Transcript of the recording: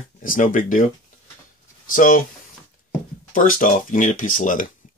It's no big deal. So, first off, you need a piece of leather.